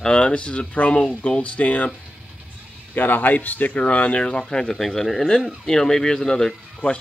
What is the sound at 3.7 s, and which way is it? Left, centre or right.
Speech, left.